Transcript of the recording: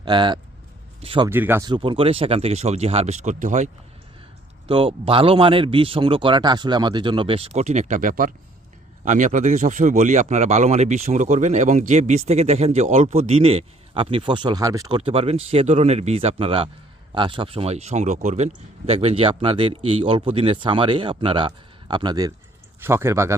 সবজির গাছ রোপণ করে সেখান থেকে সবজি হারভেস্ট করতে হয়। তো ভালো মানের বীজ সংগ্রহ করাটা আসলে আমাদের জন্য বেশ কঠিন একটা ব্যাপার। আমি আপনাদেরকে সবসময় বলি, আপনারা ভালো মানের বীজ সংগ্রহ করবেন এবং যে বীজ থেকে দেখেন যে অল্প দিনে আপনি ফসল হারভেস্ট করতে পারবেন সে ধরনের বীজ আপনারা সবসময় সংগ্রহ করবেন। দেখবেন যে আপনাদের এই অল্প দিনের সামারে আপনারা আপনাদের শখের বাগান।